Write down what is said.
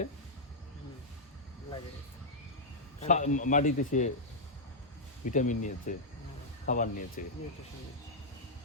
লাগে। মাটিতে সে ভিটামিন নিয়েছে, খাবার নিয়েছে। নিউট্রিশন।